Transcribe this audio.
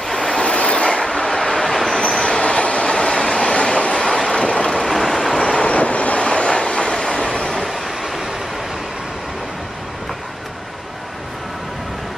(no speech)